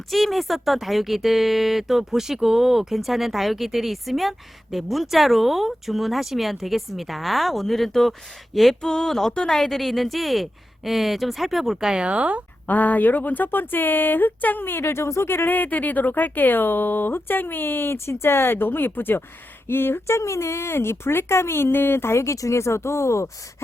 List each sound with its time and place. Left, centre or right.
0.1 s speech: centre
8.8 s a sound: centre
9.3 s speech: centre
12.0 s speech: right
12.6 s speech: left
15.4 s speech: left
17.9 s speech: left